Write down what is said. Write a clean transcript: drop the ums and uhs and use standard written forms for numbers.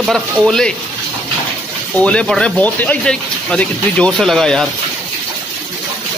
बर्फ ओले ओले पड़ रहे हैं बहुत। अरे कितनी जोर से लगा यार।